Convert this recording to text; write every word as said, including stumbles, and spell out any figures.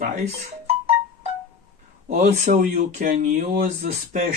Rice. Also, you can use special.